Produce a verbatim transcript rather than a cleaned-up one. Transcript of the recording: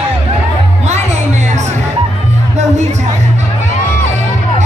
My name is Lolita.